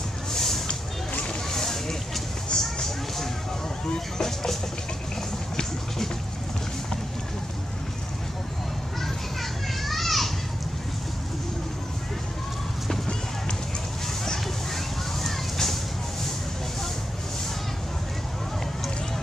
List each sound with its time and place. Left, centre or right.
0.3 s music: centre
1.5 s a sound: centre
2.5 s music: centre
3.9 s vehicle: centre
9.0 s children playing: centre
12.8 s run: centre
15.2 s a sound: centre